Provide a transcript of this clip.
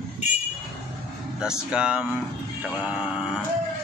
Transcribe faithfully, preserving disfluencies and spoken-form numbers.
Dashcam, tsaka.